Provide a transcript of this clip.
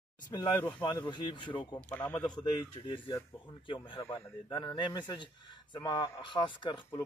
بسم الله الرحمن الرحیم. شروع کوم په نامه د خدای چې ډیر زیات بخښونکی او مهربان دی. دا نننی میسج زما خاص کر خپل.